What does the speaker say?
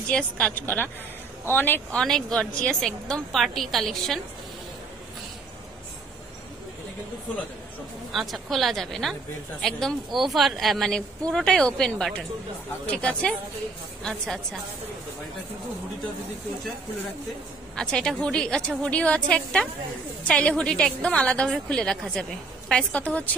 Gorgeous কাজ করা, অনেক অনেক গর্জিয়াস, একদম পার্টি কালেকশন। আচ্ছা, খোলা যাবে না, একদম ওভার, মানে পুরোটাই ওপেন বাটন, ঠিক আছে। আচ্ছা আচ্ছা, এটা কিন্তু হুডিটা যদি কেউ চায় খুলে রাখতে। আচ্ছা, এটা হুডি, আচ্ছা হুডিও আছে একটা, চাইলে হুডিটা একদম আলাদাভাবে খুলে রাখা যাবে। প্রাইস কত হচ্ছে?